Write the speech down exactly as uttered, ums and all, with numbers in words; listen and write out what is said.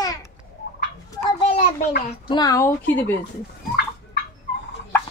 না, ও খিদে পেয়েছে।